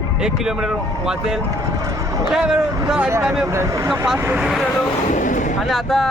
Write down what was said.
1 kilometre वाचेल. काय बरोबर तुझा ऐकून आम्ही इतकं फास्ट पोहोचून गेलो आणि आता.